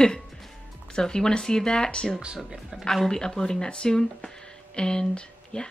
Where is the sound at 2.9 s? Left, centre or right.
Centre.